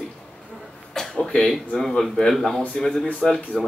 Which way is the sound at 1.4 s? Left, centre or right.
Centre.